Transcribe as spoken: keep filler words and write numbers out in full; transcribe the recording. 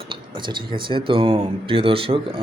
আচ্ছা, ঠিক আছে। তো প্রিয় দর্শক।